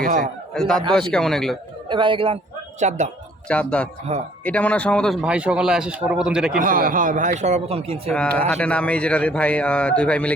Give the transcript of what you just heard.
গেছে। হ্যাঁ। আচ্ছা, দাঁত বয়স কেমন এগুলো? এ ভাই, এগুলান চার দাম। চার দাঁত। হ্যাঁ। এটা মনে হয় সম্ভবত ভাই সকলে আসে সর্বপ্রথম যেটা কিনছিল। হ্যাঁ, ভাই সর্বপ্রথম কিনছে। হাটে নামে যেটা ভাই দুই ভাই মিলে।